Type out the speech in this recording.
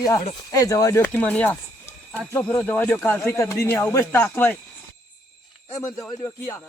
એ જવા દો કે મને યાર, આટલો ફેરો જવા દો, કાલથી કદી નહીં આવું, બસ તાકવાય. એ મને જવા દો કે યાર.